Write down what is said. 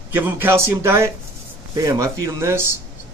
Give them a calcium diet. Bam, I feed them this.